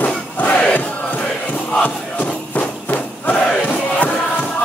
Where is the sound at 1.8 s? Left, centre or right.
Left.